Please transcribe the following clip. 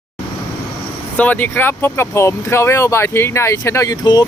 สวัสดีครับ พบกับผม Travel by Tik ใน Channel YouTube.